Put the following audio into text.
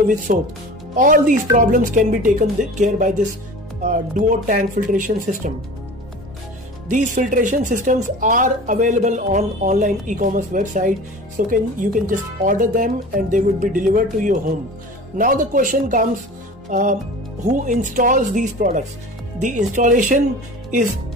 With soap. All these problems can be taken care by this duotank filtration system. These filtration systems are available on online e-commerce website, so you can just order them and they would be delivered to your home. Now the question comes, who installs these products? The installation is